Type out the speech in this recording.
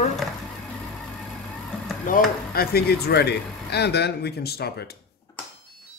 Now I think it's ready, and then we can stop it.